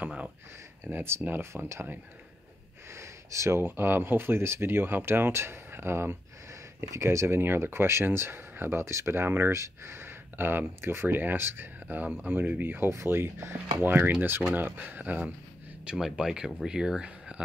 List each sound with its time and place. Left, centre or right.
0.0 s speech: centre
0.8 s speech: right; by 17.4 s centre